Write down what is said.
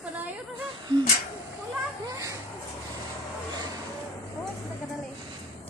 Padayon na siya. Wala na. Oh, tagadali.